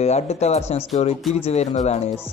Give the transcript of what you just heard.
അടുത്ത വർഷം സ്റ്റോറി തിരിച്ചു വരുന്നതാണ്.